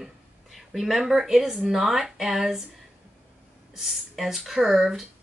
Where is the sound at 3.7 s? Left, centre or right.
Centre.